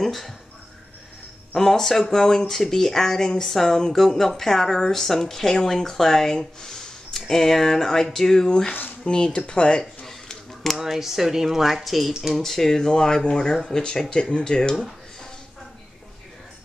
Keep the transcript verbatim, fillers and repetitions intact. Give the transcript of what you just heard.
I'm also going to be adding some goat milk powder, some kaolin clay, and I do need to put my sodium lactate into the lye water, which I didn't do.